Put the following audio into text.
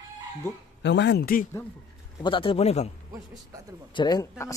Mbuh. Lah mandi. Apa tak telepone, Bang? Wis, wis tak telepon. Jare.